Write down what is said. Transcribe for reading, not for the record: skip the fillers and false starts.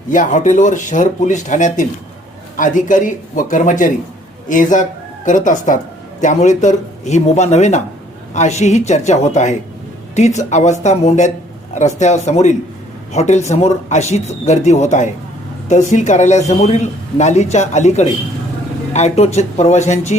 या हॉटेलवर शहर पोलीस ठाण्यातील अधिकारी व कर्मचारी ये जा करत असतात, त्यामुळे तर ही मुभा नव्हे ना, अशीही चर्चा होत आहे. तीच अवस्था मोंढ्यात रस्त्यासमोरील हॉटेलसमोर अशीच गर्दी होत आहे. तहसील कार्यालयासमोरील नालीच्या अलीकडे ॲटो प्रवाशांची.